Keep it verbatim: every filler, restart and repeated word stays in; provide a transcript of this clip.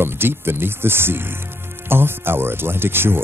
From deep beneath the sea, off our Atlantic shore.